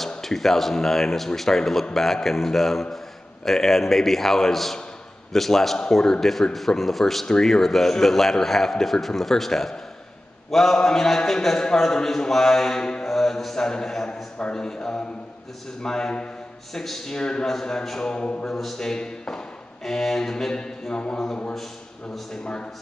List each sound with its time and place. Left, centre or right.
0.2 s a man's voice: centre
18.5 s speech: centre
22.3 s a man's voice: centre